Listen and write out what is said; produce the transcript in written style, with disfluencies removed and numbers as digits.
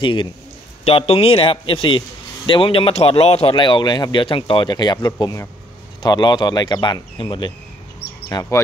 ที่อื่น จอดตรงนี้แหละครับ FC เดี๋ยวผมจะมาถอดล้อถอดอะไรออกเลยครับเดี๋ยวช่างต่อจะขยับรถผมครับ ถอดล้อถอดอะไรกลับบ้านให้หมดเลย นะครับเพราะ